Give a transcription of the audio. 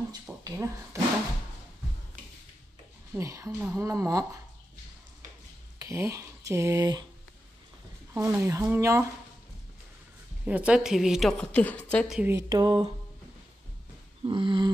Chỉ bỏ cái nó từ từ này, không nào không nó mỏ. Ok, chị không này không nhỏ. Giờ tới TV cho cái từ tới TV cho.